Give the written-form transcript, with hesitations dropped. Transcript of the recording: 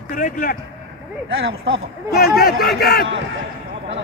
رجلك. تاني يا مصطفى. جول جول جول.